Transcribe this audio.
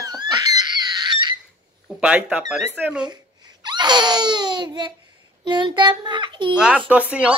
O pai tá aparecendo. Não tá mais. Ah, tô sim, ó.